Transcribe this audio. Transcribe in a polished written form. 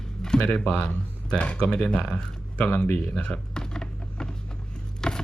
ไม่ได้บางแต่ก็ไม่ได้หนากำลังดีนะครับ